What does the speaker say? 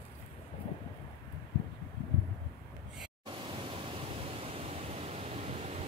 (no speech)